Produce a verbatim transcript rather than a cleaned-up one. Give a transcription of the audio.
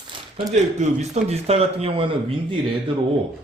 현재 그 웨스턴 디지털 같은 경우에는 윈디 레드로.